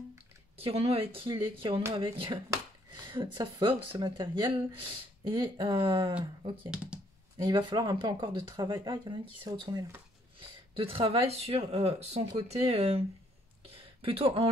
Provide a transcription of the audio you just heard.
Qui renoue avec qui il est, qui renoue avec sa force matérielle. Et ok. Et il va falloir un peu encore de travail. Ah, il y en a une qui s'est retournée là. De travail sur son côté plutôt en